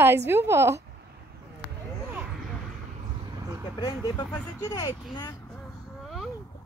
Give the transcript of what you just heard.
Faz, viu, vó? É. Tem que aprender pra fazer direito, né? Uhum.